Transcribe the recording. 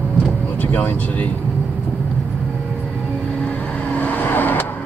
We'll have to go into the